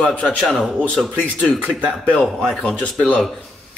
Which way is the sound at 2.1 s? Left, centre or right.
Centre.